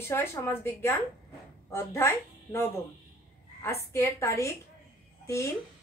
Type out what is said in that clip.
বিষয় সমাজবিজ্ঞান, অধ্যায় নবম। আজকের তারিখ 3।